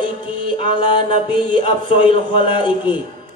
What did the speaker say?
Ala nabiyyi absoil khalaiki.